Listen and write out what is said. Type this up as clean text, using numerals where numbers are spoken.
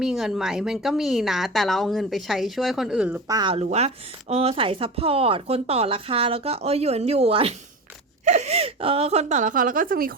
มีเงินไหมมันก็มีนะ แต่เราเอาเงินไปใช้ช่วยคนอื่นหรือเปล่า หรือว่าเออใส่ support คนต่อราคาแล้วก็เออหยวนหยวน เออคนต่อราคาแล้วก็จะมี